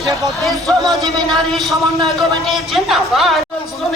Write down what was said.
শ্রমজীবী নারী সমন্বয় কমিটি জিন্দাবাদ।